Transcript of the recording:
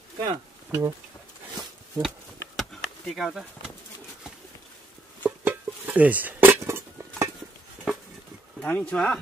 कहाँ? टेकाउ त। ए। धामी छु।